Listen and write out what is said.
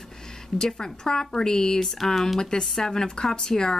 different properties with this Seven of Cups here.